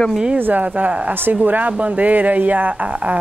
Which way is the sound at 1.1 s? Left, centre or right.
Right.